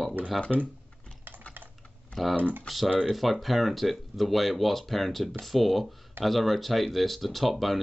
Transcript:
What would happen? So if I parent it the way it was parented before, as I rotate this, the top bone